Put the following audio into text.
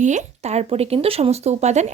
তারপরে কিন্তু সমস্ত উপাদান।